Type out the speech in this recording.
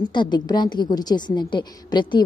ఎంత దిగ్భ్రాంతికి గురి చేసిందంటే ప్రతి